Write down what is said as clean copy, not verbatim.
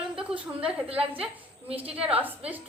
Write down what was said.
তো খুব সুন্দর খেতে লাগছে, মিষ্টিটা রস বেশ।